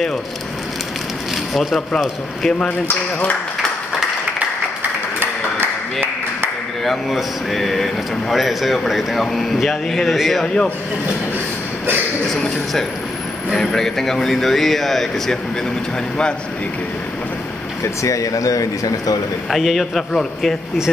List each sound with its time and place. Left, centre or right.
1.5 s speech: centre
6.8 s speech: centre
10.4 s speech: centre
12.3 s speech: centre
17.8 s speech: left
19.5 s speech: centre